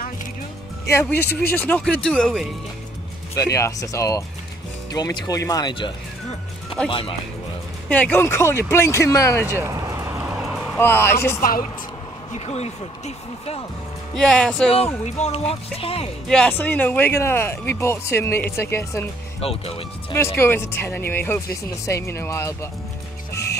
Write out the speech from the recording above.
Yeah, we're just not going to do it, are we? Then he asked us, oh, do you want me to call your manager? Like, my manager, whatever. Yeah, go and call your blinking manager. Oh, it's just about you going for a different film. Yeah, so... No, we want to watch Ted. Yeah, so, you know, we bought Terminator tickets and... Oh, go into Ted. We'll just go into Ted anyway. Hopefully it's in the same, you know, aisle, but...